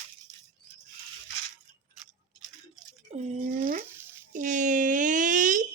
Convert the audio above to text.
এই।